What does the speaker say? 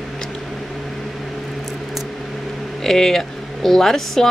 A Ladislav